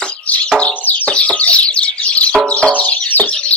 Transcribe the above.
(no speech)